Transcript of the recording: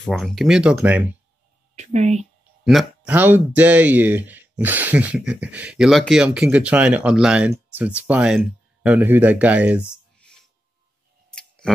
One. Give me a dog name. Trey. No, how dare you? You're lucky I'm King of China online, so it's fine. I don't know who that guy is.